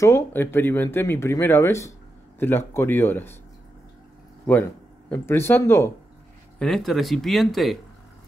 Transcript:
Yo experimenté mi primera vez de las coridoras. Bueno, empezando en este recipiente.